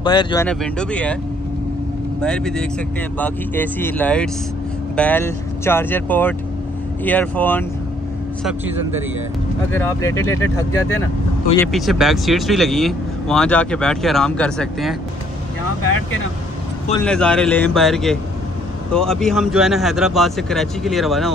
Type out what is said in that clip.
बाहर जो है ना विंडो भी है, बाहर भी देख सकते हैं। बाकी AC, lights, bell, charger port, earphone, सब चीज़ अंदर ही है। अगर आप लेटे लेटे थक जाते हैं ना तो ये पीछे बैक सीट्स भी लगी हैं, वहाँ जाके बैठ के आराम कर सकते हैं। यहाँ बैठ के ना फुल नज़ारे लें बाहर के। तो अभी हम जो है ना हैदराबाद से कराची के लिए रवाना।